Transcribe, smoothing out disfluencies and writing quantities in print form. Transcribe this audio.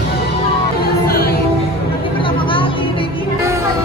Ini pertama kali naik ini.